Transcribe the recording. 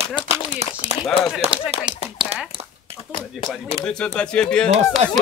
Gratuluję ci. Zaraz Poczekaj chwilkę. Będzie pani wodyczę dla ciebie.